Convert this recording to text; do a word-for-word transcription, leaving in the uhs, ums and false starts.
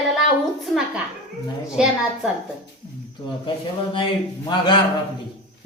लावूच नका. नाही बुवा. शेणात चालतं. तो कशाला नाही माघार आपली.